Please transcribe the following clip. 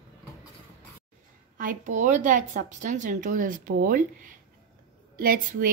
I pour that substance into this bowl. Let's wait.